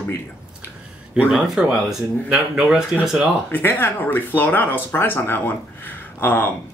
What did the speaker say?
Media. You've been gone for a while. Is it not, no rustiness at all? Yeah, I know, really flowed out. I was surprised on that one.